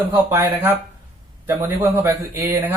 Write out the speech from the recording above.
มเข้าไปนะครับ จำนวนที่เพิ่มเข้าไปคือ a นะครั